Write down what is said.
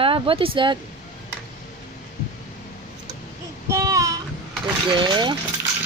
What is that? Dede.